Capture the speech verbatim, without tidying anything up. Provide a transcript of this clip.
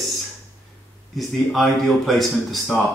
This is the ideal placement to start.